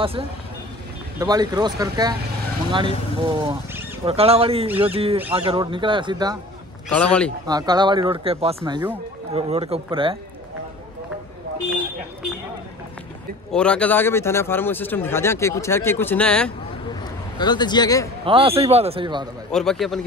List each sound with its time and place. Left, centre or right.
1.2 s speech: centre
6.9 s speech: centre
7.4 s speech: centre
13.5 s a man's voice: centre
17.4 s a man's voice: centre
18.2 s speech: centre
19.5 s speech: centre